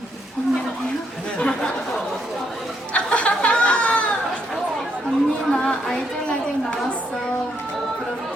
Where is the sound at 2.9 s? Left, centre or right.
Left.